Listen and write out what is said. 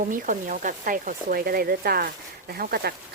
บ่มีข้าวเหนียวก็ใส่ข้าวสวยก็ได้เด้อจ้า แล้วเฮาก็จะ